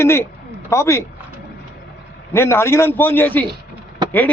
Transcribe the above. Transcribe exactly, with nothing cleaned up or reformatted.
Copy నేను అడిగినాను phone చేసి. AD.